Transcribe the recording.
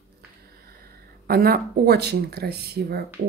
Она очень красивая,